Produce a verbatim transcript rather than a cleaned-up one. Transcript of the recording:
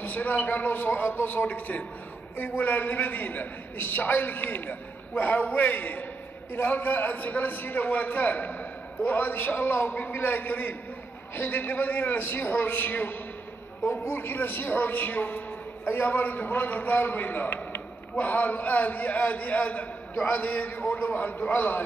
Tusayna halkaa noo soo aad noo soo dhigteen walaalnimadiinna, isjacaylkiinna, waxaa weeye in halkaa aad isagala sii dhowaataan oo aad insha Allahu bismillaahi kariim xididnimadiina lasii xoojiyo oo guurkii lasii xoojiyo ayaabaan idinkula dardaarmaynaa. Waxaanu aad iyo aad iyo aad ducadeedii oo dhan waxaan duco lahay.